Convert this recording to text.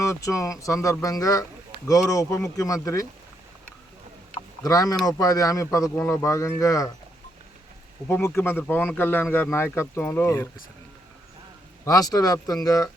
దినోత్సవం సందర్భంగా గౌరవ ఉప ముఖ్యమంత్రి గ్రామీణ ఉపాధి హామీ పథకంలో భాగంగా ఉప ముఖ్యమంత్రి పవన్ కళ్యాణ్ గారి నాయకత్వంలో రాష్ట్ర వ్యాప్తంగా.